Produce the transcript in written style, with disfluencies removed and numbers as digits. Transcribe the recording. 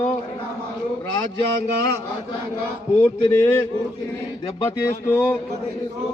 రాజ్యాంగ స్ఫూర్తిని దెబ్బతీస్తూ.